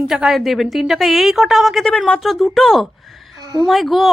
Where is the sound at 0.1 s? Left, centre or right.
Centre.